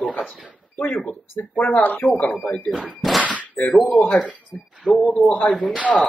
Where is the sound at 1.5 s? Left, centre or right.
Left.